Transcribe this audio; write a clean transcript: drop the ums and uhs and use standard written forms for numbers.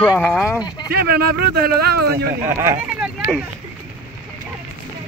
Ajá. Siempre el más bruto se lo daba, don Johnny.